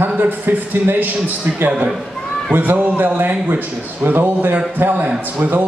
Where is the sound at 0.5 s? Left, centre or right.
Right.